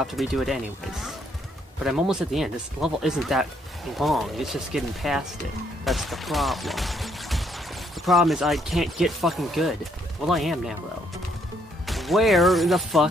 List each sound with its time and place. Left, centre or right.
0.0 s speech: centre
11.8 s speech: centre